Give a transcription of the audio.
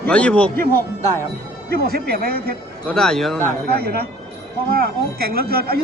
126 26 ได้ครับ 26เสียเปรียบไหมเพชร ก็ได้อยู่นะน้ำหนัก ได้อยู่นะ เพราะว่าโอ้เก่งเหลือเกินอายุ